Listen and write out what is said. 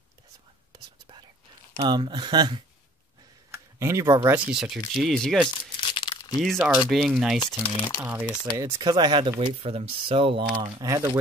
This one's better. And you brought Rescue Stretcher. Jeez, you guys, these are being nice to me, obviously. It's because I had to wait for them so long. I had to wait.